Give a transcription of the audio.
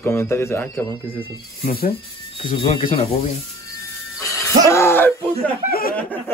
Comentarios. Ay, cabrón, ¿qué es eso? No sé. Que supongo que es una fobia. ¡Ay, puta!